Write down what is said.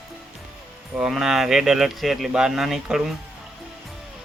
તો હમણાં red alert છે એટલે બહાર ના નીકળવું.